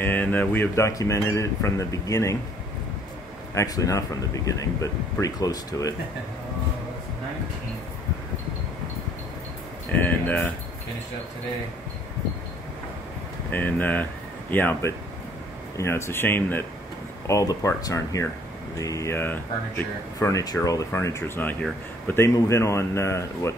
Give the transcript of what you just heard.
And we have documented it from the beginning. Actually, not from the beginning, but pretty close to it. It's 19th. And finished up today. And yeah, but you know, it's a shame that all the parts aren't here. The furniture, all the furniture's not here. But they move in on what,